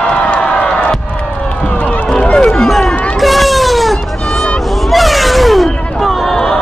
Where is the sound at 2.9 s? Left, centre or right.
Left.